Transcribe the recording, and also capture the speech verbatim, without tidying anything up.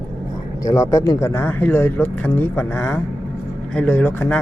เดี๋ยวรอแป๊บหนึ่งก่อนนะ ให้เลยรถคันนี้ก่อนนะ ให้เลยรถคันหน้า